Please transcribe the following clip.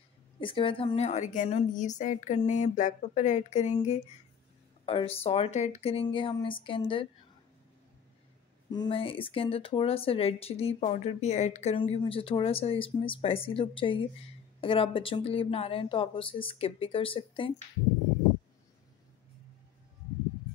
इसके बाद हमने oregano leaves add करने हैं, black pepper add करेंगे और सॉल्ट ऐड करेंगे हम इसके अंदर। मैं इसके अंदर थोड़ा सा red chilli powder भी ऐड करूँगी, मुझे थोड़ा सा इसमें स्पाइसी लुक चाहिए। अगर आप बच्चों के लिए बना रहे हैं तो आप उसे स्किप भी कर सकते हैं।